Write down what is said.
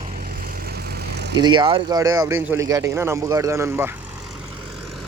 இது யார் காடு அப்படின்னு சொல்லி கேட்டிங்கன்னா நம்ம காடு தான் நண்பா.